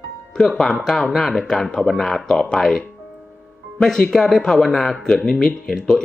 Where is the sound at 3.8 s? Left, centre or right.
Centre.